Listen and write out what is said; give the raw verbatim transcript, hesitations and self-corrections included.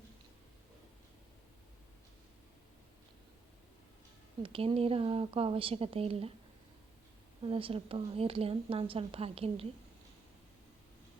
ಅದಕ್ಕೇನು ನೀರು ಹಾಕೋ ಅವಶ್ಯಕತೆ ಇಲ್ಲ, ಅದು ಸ್ವಲ್ಪ ಇರಲಿ ಅಂತ ನಾನು ಸ್ವಲ್ಪ ಹಾಕೀನಿ ರೀ.